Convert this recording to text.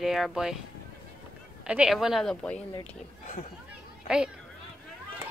Our boy. I think everyone has a boy in their team. Right?